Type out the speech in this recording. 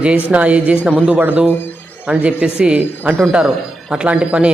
చేసినా ఏది చేసినా ముందు పడదు అని చెప్పేసి అంటుంటారు. అట్లాంటి పని.